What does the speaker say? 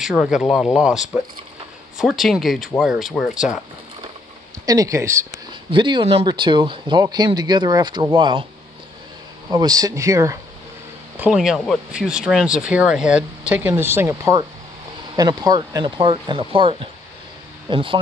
Sure I got a lot of loss, but 14 gauge wire is where it's at. Any case, video number 2, it all came together after a while. I was sitting here pulling out what few strands of hair I had, taking this thing apart and apart and apart and apart, and finally